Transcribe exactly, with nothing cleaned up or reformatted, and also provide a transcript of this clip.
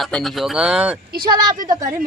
માતાની સોગન. ઈશારા આપી તો ઘરે.